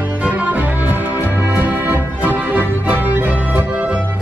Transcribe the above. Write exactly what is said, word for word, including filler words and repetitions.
(no speech)